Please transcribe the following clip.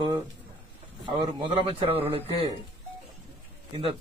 அவர் முதலமைச்சர் அவர்களுக்கு இந்த.